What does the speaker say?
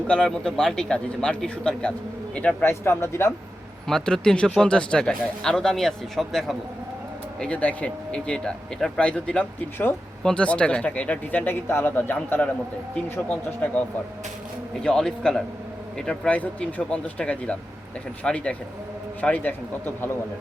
Colour মধ্যে multi কাজ, এই যে মাল্টি সুতার কাজ। এটার প্রাইসটা আমরা দিলাম মাত্র 350 টাকায়। আরো দামি আছে, সব দেখাবো। এই যে দেখেন, এই যে এটার প্রাইসও দিলাম 350 টাকায়। টাকা। এটার ডিজাইনটা কিন্তু আলাদা, জাম কালারের মধ্যে 350 টাকা অফার। এই যে অলিভ কালার, এটার প্রাইসও 350 টাকা দিলাম। দেখেন শাড়ি, দেখেন শাড়ি, দেখেন কত ভালো মানের।